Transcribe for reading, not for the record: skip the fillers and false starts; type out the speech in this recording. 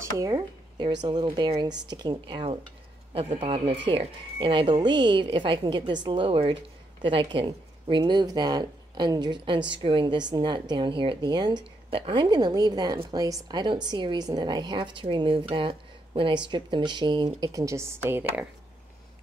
Here, there is a little bearing sticking out of the bottom of here. And I believe if I can get this lowered that I can remove that, unscrewing this nut down here at the end. But I'm going to leave that in place. I don't see a reason that I have to remove that. When I strip the machine, it can just stay there.